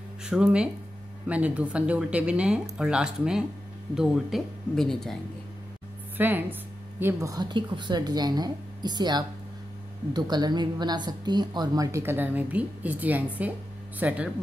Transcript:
शुरू में मैंने 2 फंदे उल्टे बिने हैं और लास्ट में 2 उल्टे बिने जाएंगे। फ्रेंड्स, ये बहुत ही खूबसूरत डिज़ाइन है। इसे आप 2 कलर में भी बना सकती हैं और मल्टी कलर में भी इस डिज़ाइन से स्वेटर।